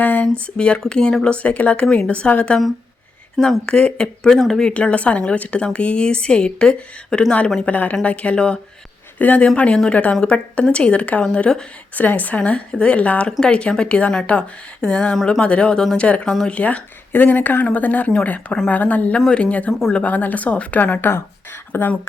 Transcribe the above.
Friends, BR cooking and ബ്ലോസിലേക്ക് എല്ലാവർക്കും വീണ്ടും സ്വാഗതം. നമുക്ക് എപ്പോഴും നമ്മുടെ വീട്ടിലുള്ള സാധനങ്ങൾ വെച്ചിട്ട് നമുക്ക് ഈസി ആയിട്ട് ഒരു 4 മണി പലഹാരം ഉണ്ടാക്കിയാലോ. ഇതിനധികം പണിയൊന്നുമില്ല കേട്ടോ. നമുക്ക് പെട്ടെന്ന് ചെയ്തെടുക്കാവുന്നൊരു സ്നാക്സാണ് ഇത്. എല്ലാവർക്കും കഴിക്കാൻ പറ്റിയതാണ് കേട്ടോ. ഇതിന് നമ്മൾ മധുരമോ അതൊന്നും ചേർക്കണമൊന്നുമില്ല. ഇതിങ്ങനെ കാണുമ്പോൾ തന്നെ അറിഞ്ഞൂടെ, പുറം ഭാഗം നല്ല മൊരിഞ്ഞതും ഉള്ളുഭാഗം നല്ല സോഫ്റ്റുമാണ് കേട്ടോ. അപ്പോൾ നമുക്ക്